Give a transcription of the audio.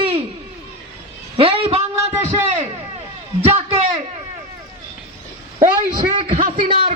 এই বাংলাদেশে যাকে ওই শেখ হাসিনার।